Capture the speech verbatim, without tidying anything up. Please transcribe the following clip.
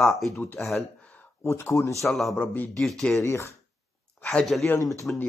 قائد وتأهل، وتكون ان شاء الله بربي دير تاريخ. حاجة اللي راني متمني.